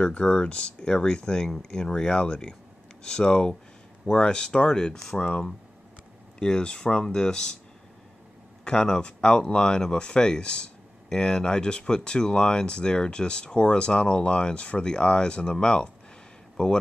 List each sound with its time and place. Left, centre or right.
0.0 s speech: centre
6.4 s speech: centre
8.6 s speech: centre